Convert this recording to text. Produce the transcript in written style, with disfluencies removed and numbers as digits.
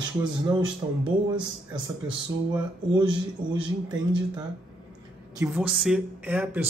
As coisas não estão boas, essa pessoa hoje entende, tá? Que você é a pessoa.